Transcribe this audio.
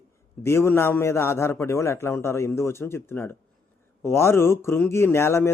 దేవుని నామం మీద ఆధారపడే వాళ్ళు ఎట్లా ఉంటారో 8వ వచనం చెప్తున్నాడు. వారు కృంగి నేల మీద.